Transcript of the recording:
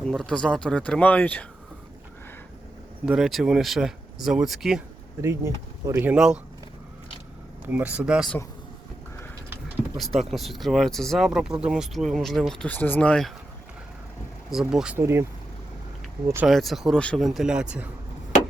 Амортизатори тримають. До речі, вони ще заводські, рідні, оригінал по Мерседесу. Ось так у нас відкриваються зебра, продемонструю, можливо, хтось не знає. З обох сторін. Получається хороша вентиляція.